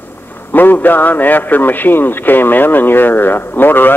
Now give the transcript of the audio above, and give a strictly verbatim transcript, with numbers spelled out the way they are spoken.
Moved on after machines came in and your uh, motorized.